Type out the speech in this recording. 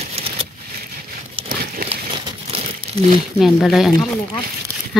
นี่แม่นไปเลยอันนี้ ครับ